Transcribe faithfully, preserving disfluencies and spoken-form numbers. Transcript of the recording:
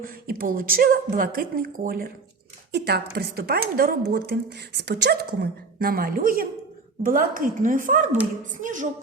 і получила блакитний колір. І так, приступаємо до роботи. Спочатку ми намалюємо блакитною фарбою сніжок.